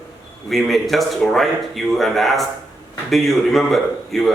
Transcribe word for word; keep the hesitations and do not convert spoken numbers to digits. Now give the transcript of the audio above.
We may just write you and ask, do you remember your